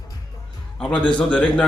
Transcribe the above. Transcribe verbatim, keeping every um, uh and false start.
આપણા દેશનો દરેક.